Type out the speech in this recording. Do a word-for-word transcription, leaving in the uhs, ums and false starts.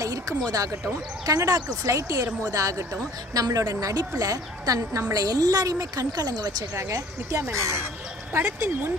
இருக்கும் போதாகட்டும், கனடாக்கு ஃப்ளைட் ஏறும் போதாகட்டும், நம்மளோட நடிப்பில் தன் நம்மளை எல்லாரையுமே கண் கலங்க வச்சிடுறாங்க நித்யா மேனன். படத்தின் முன்.